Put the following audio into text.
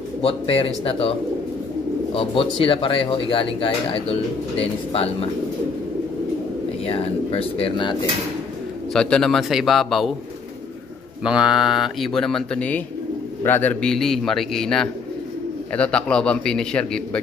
Both parents na to. O, both sila pareho, igaling kay Idol Dennis Palma. Ayan, first pair natin. So ito naman sa ibabaw, mga ibon naman to ni Brother Billy Marikina. Ito Tacloban finisher, gift bird.